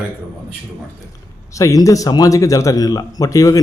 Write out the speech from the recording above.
ಕಾರ್ಯಕ್ರಮವನ್ನು ಶುರು ಮಾಡ್ತಾ ಇದ್ದೀವಿ. ಸರ್, ಹಿಂದೆ ಸಾಮಾಜಿಕ ಜಾಲತಾಣ ಇರಲಿಲ್ಲ, ಬಟ್ ಇವಾಗ.